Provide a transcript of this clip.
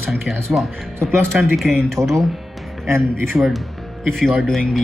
10k as well. So plus 20k in total. And if you are doing the